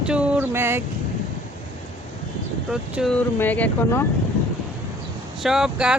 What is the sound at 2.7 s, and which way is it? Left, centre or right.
Speech, centre.